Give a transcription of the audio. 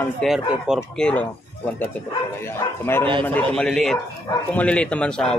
134 kilo. 134 kilo. Yan. So mayroon naman dito maliliit. Kung maliliit naman sa